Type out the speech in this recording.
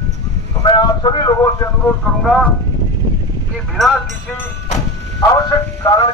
तो मैं आप सभी लोगों से अनुरोध करूंगा कि बिना किसी आवश्यक कारण।